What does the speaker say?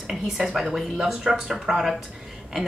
And he says, by the way, he loves drugstore product, and